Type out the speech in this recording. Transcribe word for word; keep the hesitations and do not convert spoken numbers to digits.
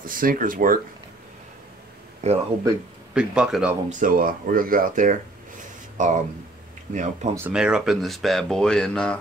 The sinkers work. We got a whole big, big bucket of them, so uh, we're gonna go out there, um, you know, pump some air up in this bad boy, and uh,